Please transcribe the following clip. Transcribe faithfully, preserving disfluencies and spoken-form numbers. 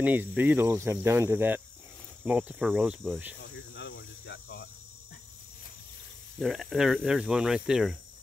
These beetles have done to that multiflora rose bush. Oh, here's another one just got caught. There, there, there's one right there.